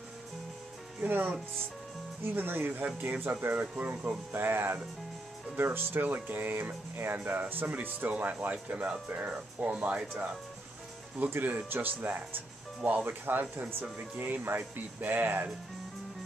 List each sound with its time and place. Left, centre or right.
1.0 s speech: right
4.3 s speech: right
11.2 s speech: right